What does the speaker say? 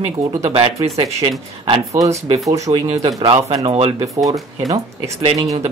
Me go to the battery section, and first, before showing you the graph and all, before explaining you the